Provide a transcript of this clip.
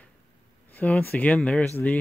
So once again, there's the